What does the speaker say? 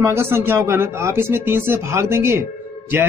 क्रमागत संख्याओं का ना, तो आप इसमें 3 से भाग देंगे।